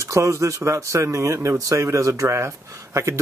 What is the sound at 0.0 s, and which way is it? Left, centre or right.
Speech, right.